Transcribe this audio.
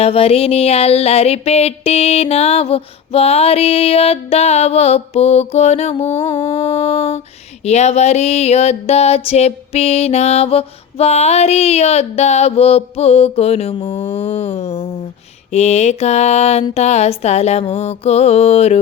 ఎవరిని అల్లరి పెట్టినావు వారి యొద్ద ఒప్పుకొనుము. ఎవరి యొద్ద చెప్పినావో వారి యొద్ద ఒప్పుకొనుము. ఏకాంత స్థలము కోరు.